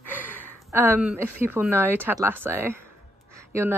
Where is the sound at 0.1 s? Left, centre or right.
Centre.